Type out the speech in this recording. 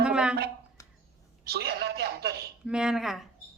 ทั้งล่าง สุยอันละแต้มตัวนี้ แม่นค่ะ